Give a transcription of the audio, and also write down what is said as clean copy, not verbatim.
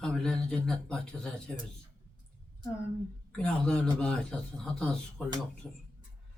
Kabirlerini cennet bahçesine çevirsin. Amin. Günahlarını bağışlasın. Hatasız kul yoktur.